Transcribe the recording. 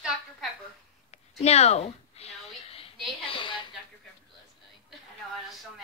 Dr. Pepper. No. No, Nate had a lot of Dr. Pepper last night. I know, I'm so mad.